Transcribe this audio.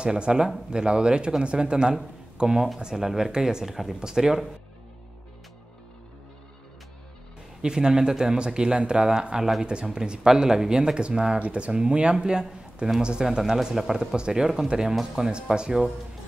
Hacia la sala del lado derecho con este ventanal, como hacia la alberca y hacia el jardín posterior. Y finalmente tenemos aquí la entrada a la habitación principal de la vivienda, que es una habitación muy amplia. Tenemos este ventanal hacia la parte posterior, contaríamos con espacio.